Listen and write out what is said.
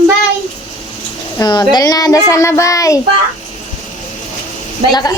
Bye. Oh, dali na, dasal na, bye. Bye.